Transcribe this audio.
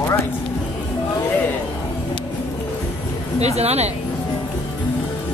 Alright. Yeah. Who's in on it?